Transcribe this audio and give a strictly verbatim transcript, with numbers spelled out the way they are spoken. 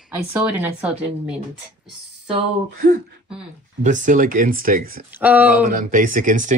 I saw it and I thought in mint. So mm. Basilic Instinct. Oh. Rather than Basic Instinct.